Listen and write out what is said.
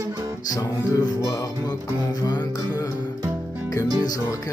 Sans devoir me convaincre que mes organes.